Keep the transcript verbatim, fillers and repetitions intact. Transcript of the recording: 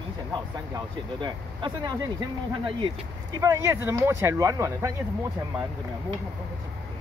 明显它有三条线，对不对？那三条线，你先摸看它叶子，一般的叶子呢摸起来软软的，但叶子摸起来蛮怎么样？摸起来摸起来。